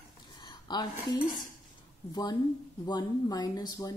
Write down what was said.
R3 is 1, 1, -1.